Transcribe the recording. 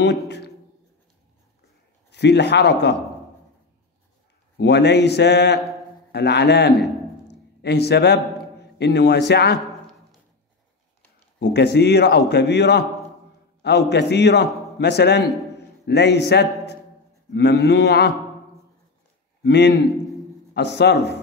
في الحركة وليس العلامة. إيه السبب؟ إن واسعة وكثيرة أو كبيرة أو كثيرة مثلا ليست ممنوعة من الصرف.